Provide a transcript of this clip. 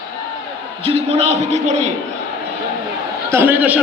যদি মুনাফিকি করি তাহলে দেশের।